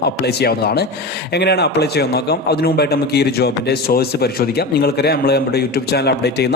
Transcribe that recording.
Apply ചെയ്യാവുന്നതാണ്. എങ്ങനെയാണ് apply ചെയ്യാൻ നോക്കാം. അതിനു മുമ്പായിട്ട് നമുക്ക് ഈ ഒരു ജോബിന്റെ സോഴ്സ് പരിശോധിക്കാം. നിങ്ങൾക്കറിയാം, നമ്മൾ നമ്മുടെ YouTube channel update ചെയ്യുന്ന.